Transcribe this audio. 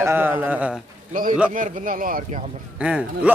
Lo dameer badnaa loo arkay Camar. Lo.